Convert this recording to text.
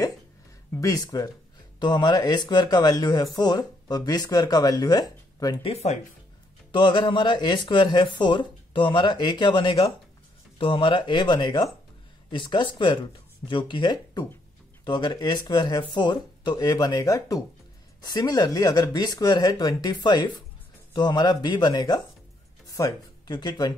B square. तो हमारा ए square का वैल्यू है 4 और बी स्क्वायर का वैल्यू है 25। तो अगर हमारा ए स्क्वायर है 4 तो हमारा ए क्या बनेगा? तो हमारा ए बनेगा इसका स्क्वायर रूट जो कि है 2। तो अगर ए स्क्वायर है 4 तो ए बनेगा 2। सिमिलरली अगर बी स्क्वायर है 25 तो हमारा बी बनेगा 5, क्योंकि